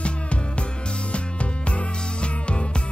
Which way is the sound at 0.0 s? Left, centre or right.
Left.